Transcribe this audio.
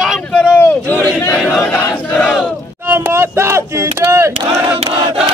काम करो, चूड़ी पहनो डांस करो। माता की जय। भारत माता।